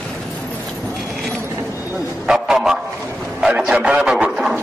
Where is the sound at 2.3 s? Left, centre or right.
Centre.